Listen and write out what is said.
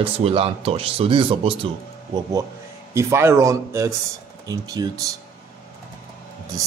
Xwayland touch. So this is supposed to work. But if I run X input